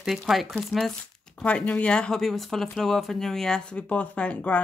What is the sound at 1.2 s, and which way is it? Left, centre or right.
Speech, centre.